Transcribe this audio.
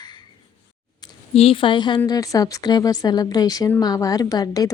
ఈ 500 subscriber celebration మా వారి బర్త్డే.